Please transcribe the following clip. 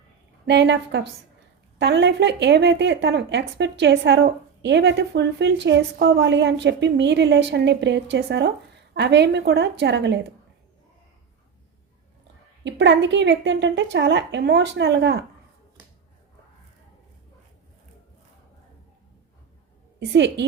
Nine of cups. తన లైఫ్లో ఏవైతే తను ఎక్స్పెక్ట్ చేశారో, ఏవైతే ఫుల్ఫిల్ చేసుకోవాలి అని చెప్పి మీ రిలేషన్ని బ్రేక్ చేశారో అవేమీ కూడా జరగలేదు ఇప్పుడు. అందుకే ఈ వ్యక్తి ఏంటంటే చాలా ఎమోషనల్గా ఈ